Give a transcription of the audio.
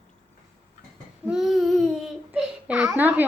Evet, ne yapıyorsun?